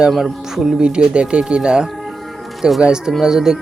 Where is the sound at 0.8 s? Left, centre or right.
Centre.